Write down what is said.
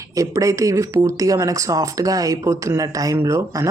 ఎప్పుడైతే ఇవి పూర్తిగా మనకు సాఫ్ట్గా అయిపోతున్న టైంలో మనం